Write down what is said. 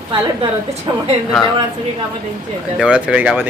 पालटदार होते, त्याच्यामुळे देवळात सगळी कामं त्यांची आहेत. देवळात सगळी कामं.